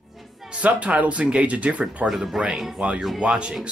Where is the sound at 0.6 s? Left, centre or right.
Right.